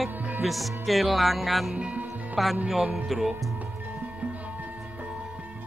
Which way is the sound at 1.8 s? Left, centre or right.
Right.